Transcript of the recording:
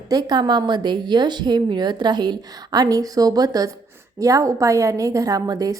प्रत्येक कामामध्ये यश हे मिळत राहील आणि सोबतच या उपायाने घरामध्ये.